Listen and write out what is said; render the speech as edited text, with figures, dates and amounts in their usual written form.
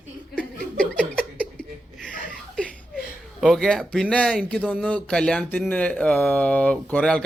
Okay, പിന്നെ എനിക്ക് തോന്നുന്നു കല്യാണത്തിന് കുറേ ആൾക്കാർ.